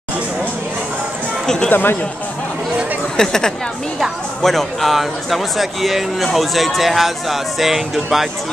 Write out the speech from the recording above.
De tu tamaño. Mi amiga. Bueno, estamos aquí en Jose, Texas, saying goodbye to